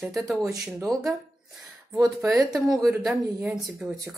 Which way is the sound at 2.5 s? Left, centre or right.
Centre.